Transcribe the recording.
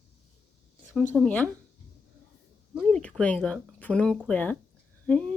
솜솜이야? 뭐 이렇게 고양이가 부는 코야?